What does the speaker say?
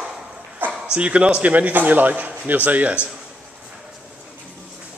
So you can ask him anything you like, and he'll say yes.